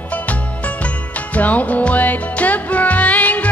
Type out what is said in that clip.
Don't wait to bring.